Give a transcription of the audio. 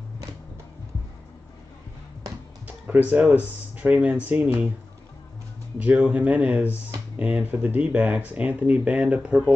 Chris Ellis, Trey Mancini, Joe Jimenez, and for the D-backs, Anthony Banda, purple.